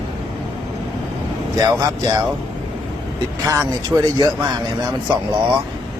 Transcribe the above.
แจ๋วครับแจ๋ว ติดข้างเนี่ยช่วยได้เยอะมากเลยนะมันสองล้อ